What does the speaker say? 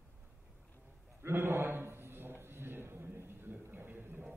Le Touareg, sixième au bénéfice de Gabriel.